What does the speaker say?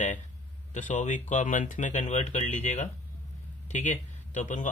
है। तो 100 वीक को आप मंथ में कन्वर्ट कर लीजिएगा, ठीक है। तो अपन को।